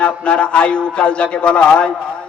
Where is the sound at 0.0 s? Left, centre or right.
Left.